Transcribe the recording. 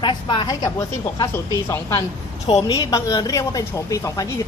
Crash Bar ให้กับ Versys 650 ปี 2000 โฉมนี้บังเอิญเรียกว่าเป็นโฉมปี